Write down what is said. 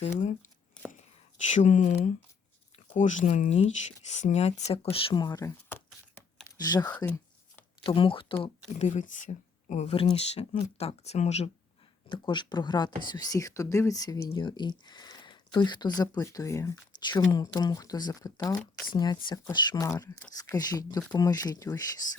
Сили. Чому кожну ніч сняться кошмари, жахи тому, хто дивиться, ой, верніше, ну так, це може також програтись у всіх, хто дивиться відео, і той, хто запитує. Чому тому, хто запитав, сняться кошмари? Скажіть, допоможіть, вищі сили.